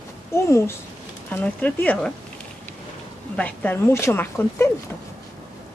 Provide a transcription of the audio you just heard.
Humus a nuestra tierra, va a estar mucho más contento.